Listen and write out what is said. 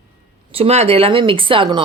சும்மா அது எல்லாமே மிக்ஸ் ஆகணும்.